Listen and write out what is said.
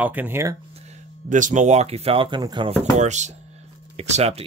Falcon here. This Milwaukee Falcon can, of course, accept